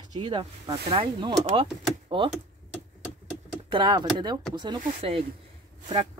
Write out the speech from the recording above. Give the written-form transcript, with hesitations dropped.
Partida pra trás, não, ó, ó, trava, entendeu? Você não consegue. Pra